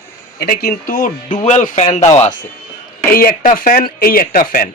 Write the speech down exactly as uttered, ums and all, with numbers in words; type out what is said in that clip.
এটা কিন্তু dual fan দেওয়া আছে, এই একটা ফ্যান, এই একটা ফ্যান।